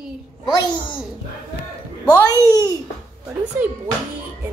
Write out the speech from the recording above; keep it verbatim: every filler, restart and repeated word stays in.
Boy. Boy. How do you say boy?